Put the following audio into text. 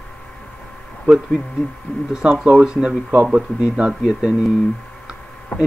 But we did the sunflowers in every crop, but we did not get any.